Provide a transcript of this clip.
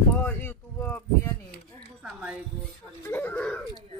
O YouTube o miyani.